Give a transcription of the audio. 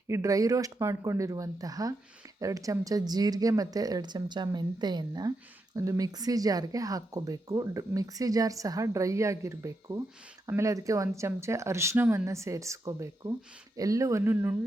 ಈ dry roast ಮಾಡ್ಕೊಂಡಿರುವಂತಹ 2 ಚಮಚ ಜೀರಿಗೆ ಮತ್ತು 2 ಚಮಚ ಮೆಂತೆಯನ್ನು ಒಂದು ಮಿಕ್ಸಿ ಜಾರ್ಗೆ ಹಾಕ್ಕೋಬೇಕು. ಮಿಕ್ಸಿ ಜಾರ್ ಸಹ ಡ್ರೈ ಆಗಿರಬೇಕು. ಆಮೇಲೆ ಅದಕ್ಕೆ 1 ಚಮಚ ಅರಿಶಿನವನ್ನು ಸೇರಿಸ್ಕೋಬೇಕು. ಎಲ್ಲವನ್ನು.